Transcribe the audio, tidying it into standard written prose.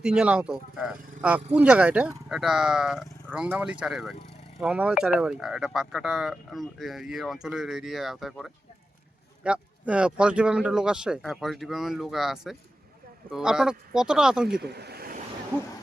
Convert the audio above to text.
তিনজন আহত। হ্যাঁ। কোন জায়গা এটা? এটা রংধামালি চারের বাড়ি। রংধামালি চারিয়াবাড়ি। হ্যাঁ, এটা পাতকাটা ইয়ে অঞ্চলের এরিয়া আওতায় পড়ে। ফরেস্ট ডিপার্টমেন্টের লোক আসছে? হ্যাঁ, ফরেস্ট ডিপার্টমেন্ট লোক আছে। তো আপনারা কতটা আতঙ্কিত? খুব।